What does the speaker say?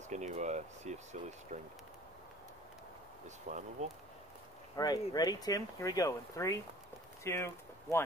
Going to see if silly string is flammable. All right, ready, Tim? Here we go. In 3, 2, 1.